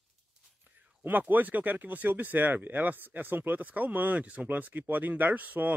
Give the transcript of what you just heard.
Uma coisa que eu quero que você observe, elas são plantas calmantes, são plantas que podem dar sono.